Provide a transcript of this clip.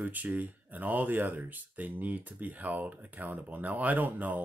Fauci and all the others, they need to be held accountable. Now, I don't know.